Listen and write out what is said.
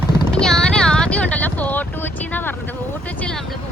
ഞാൻ ആദ്യം ഉണ്ടല്ലോ ഫോർട്ട് കൊച്ചി എന്നാ പറഞ്ഞത്. ഫോർട്ട് കൊച്ചിയിൽ നമ്മൾ.